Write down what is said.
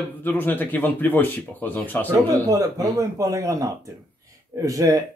Różne takie wątpliwości pochodzą czasem. Problem polega na tym, że